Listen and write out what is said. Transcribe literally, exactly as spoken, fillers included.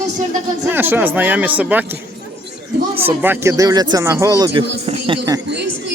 А що, знайомі собаки? Собаки дивляться на голубів.